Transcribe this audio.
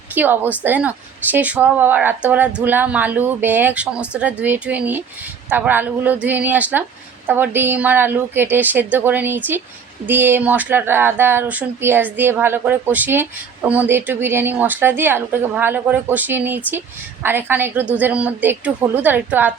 কী অবস্থা জানো। সে সব আবার রাত্রেবেলা ধুলাম, আলু ব্যাগ সমস্তটা ধুয়ে টুয়ে নিয়ে তারপর আলুগুলো ধুয়ে নিয়ে আসলাম। তারপর ডিম আর আলু কেটে সেদ্ধ করে নিয়েছি। দিয়ে মশলাটা আদা রসুন পেঁয়াজ দিয়ে ভালো করে কষিয়ে ওর মধ্যে একটু বিরিয়ানি মশলা দিয়ে আলুটাকে ভালো করে কষিয়ে নিয়েছি। আর এখানে একটু দুধের মধ্যে একটু হলুদ আর একটু।